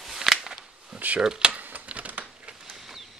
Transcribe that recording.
That's sharp.